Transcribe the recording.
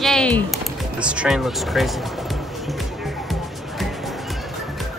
Yay! This train looks crazy.